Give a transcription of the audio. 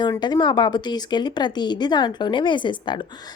ఉంటుంది. మా బాబు తీసుకెళ్ళి ప్రతిదీ దాంట్లోనే వేసేస్తాడు.